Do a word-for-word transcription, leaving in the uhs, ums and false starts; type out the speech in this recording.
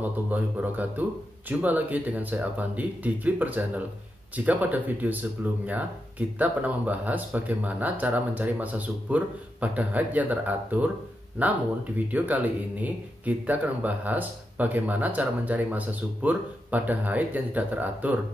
Warahmatullahi wabarakatuh. Jumpa lagi dengan saya Avandi di Clipper Channel. Jika pada video sebelumnya kita pernah membahas bagaimana cara mencari masa subur pada haid yang teratur, namun di video kali ini kita akan membahas bagaimana cara mencari masa subur pada haid yang tidak teratur.